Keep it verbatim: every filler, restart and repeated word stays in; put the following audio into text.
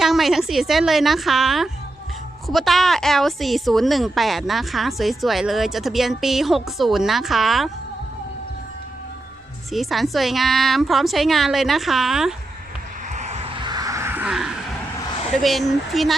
ยางใหม่ทั้ง สี่ เส้นเลยนะคะ คูโบต้า แอล สี่ศูนย์หนึ่งแปด นะคะ สวยๆเลยจดทะเบียนปี หกสิบ นะคะ สีสันสวยงามพร้อมใช้งานเลยนะคะ บริเวณที่หน้า